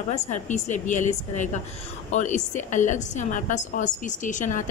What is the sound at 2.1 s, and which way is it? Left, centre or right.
A woman's voice, left.